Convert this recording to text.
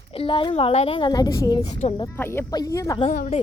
എല്ലാവരും വളരെ നന്നായിട്ട് ക്ഷീണിച്ചിട്ടുണ്ട്. പയ്യെ പയ്യെ നടന്ന് അവിടെ.